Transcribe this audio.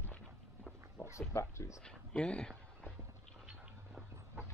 Lots of factories. Yeah.